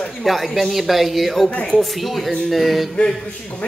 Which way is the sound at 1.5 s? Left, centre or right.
Left.